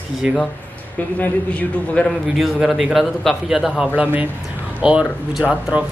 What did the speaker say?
कीजिएगा, क्योंकि मैं भी कुछ यूट्यूब वगैरह में वीडियोस वगैरह देख रहा था तो काफ़ी ज़्यादा हावड़ा में और गुजरात तरफ।